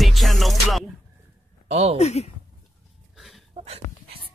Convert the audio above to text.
Channel flow. Oh.